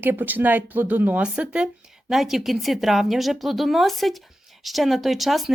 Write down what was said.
Починають плодоносити, навіть і в кінці травня вже плодоносять, ще на той час.